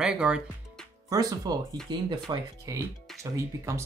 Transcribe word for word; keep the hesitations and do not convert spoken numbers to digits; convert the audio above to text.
Rearguard, first of all, he gained the five K, so he becomes